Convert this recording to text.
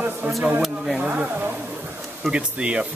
Let's go win the game. Let's go. Who gets the